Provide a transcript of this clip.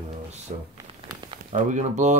those. So, are we going to blow